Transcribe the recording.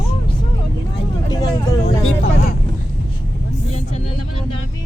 Tinanggal na. Di pa. Yan, sana naman ang dami.